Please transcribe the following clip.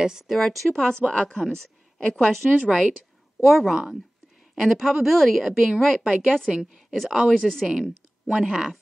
There are two possible outcomes. A question is right or wrong, and the probability of being right by guessing is always the same, 1/2.